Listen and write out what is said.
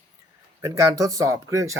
เป็นการทดสอบเครื่อง